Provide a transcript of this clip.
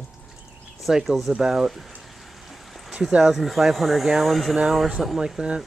Cycles about 2,500 gallons an hour, something like that.